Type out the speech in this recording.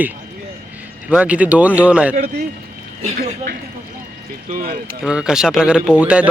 हे बघा किती दोन दोन आहेत. हे बघा कशा प्रकारे पोहतायत.